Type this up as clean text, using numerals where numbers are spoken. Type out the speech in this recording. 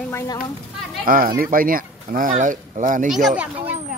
3នាក់មក អានេះ3នាក់ណាឥឡូវអានេះយក។